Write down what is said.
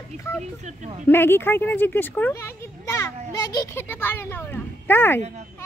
Maggi খায় কিনা জিজ্ঞেস করো। ম্যাগি না, ম্যাগি খেতে পারে না ওরা। তাই?